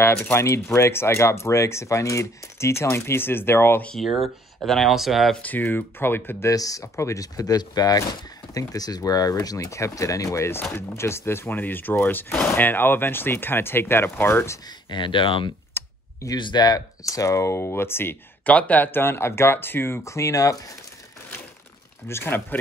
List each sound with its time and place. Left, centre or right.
0.0 s speech: left
3.9 s speech: centre
5.4 s speech: left
6.5 s speech: left
15.8 s clicking: left
16.2 s speech: left
18.4 s speech: left
22.0 s speech: left